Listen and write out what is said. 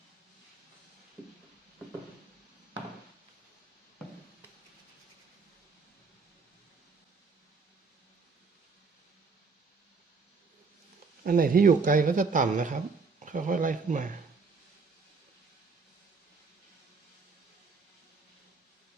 อันไหนที่อยู่ไกลก็จะต่ำนะครับ ค่อยๆไล่ขึ้นมา